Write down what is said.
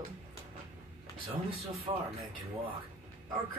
It's only so far a man can walk. Our